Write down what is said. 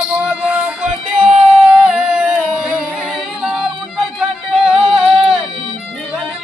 மோகம் கொண்டே நான் உன்னை கண்டேன்.